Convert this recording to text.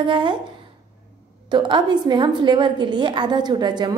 लगा है। तो अब इसमें हम फ्लेवर के लिए आधा छोटा चम्मच।